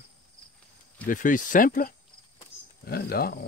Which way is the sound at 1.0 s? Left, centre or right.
Left.